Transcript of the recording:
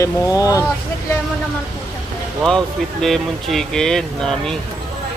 Lemon. Oh, sweet lemon naman po siya, sir. Wow, sweet lemon chicken, nami.